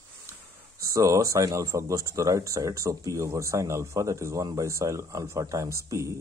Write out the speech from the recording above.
So sine alpha goes to the right side, so P over sine alpha, that is 1 by sine alpha times P.